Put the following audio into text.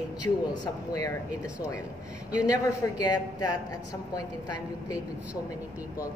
Jewel somewhere in the soil. You never forget that at some point in time you played with so many people.